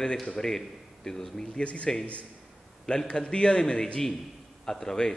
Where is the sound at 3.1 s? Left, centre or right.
Centre.